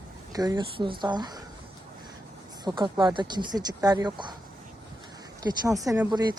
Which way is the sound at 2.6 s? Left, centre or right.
Centre.